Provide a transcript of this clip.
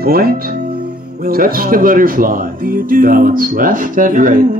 Point, touch the butterfly, balance left and right.